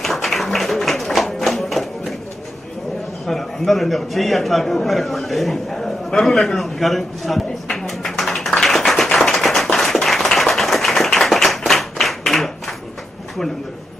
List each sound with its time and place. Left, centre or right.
0.0 s tap: centre
3.3 s a man's voice: centre
7.6 s a sound: centre